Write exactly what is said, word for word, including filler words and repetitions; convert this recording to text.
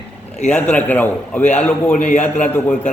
યાત્રા કરાવો. હવે આ લોકોને યાત્રા તો કોઈ.